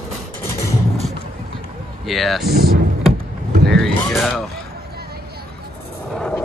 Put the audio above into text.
Yes. There you go.